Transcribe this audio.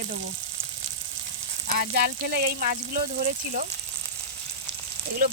দেবো। আর জাল ফেলে এই মাছগুলো ধরেছিল, এগুলো।